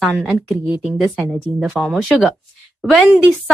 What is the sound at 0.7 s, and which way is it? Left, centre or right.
Speech, centre.